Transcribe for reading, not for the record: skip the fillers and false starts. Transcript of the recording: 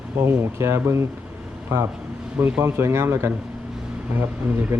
บ่ฮู้แค่เบิ่ง ภาพเบิ่งความสวยงามแล้วกัน นะครับอันนี้เป็น